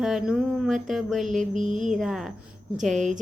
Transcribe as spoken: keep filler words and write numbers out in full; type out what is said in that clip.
Hanumat બલબીરા. Jay.